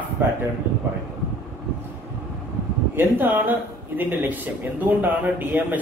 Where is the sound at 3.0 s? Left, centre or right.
Right.